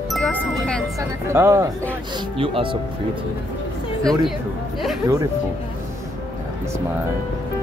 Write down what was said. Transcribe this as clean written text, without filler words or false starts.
You are so handsome. 아, you are so pretty. Beautiful. Beautiful. Yeah, smile.